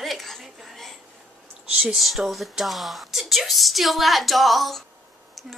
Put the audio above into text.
Got it, got it, got it. She stole the doll. Did you steal that doll?